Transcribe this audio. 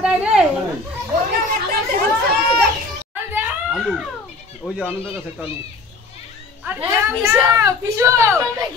আলু, ওই যে আনন্দের কাছে একটা আলু।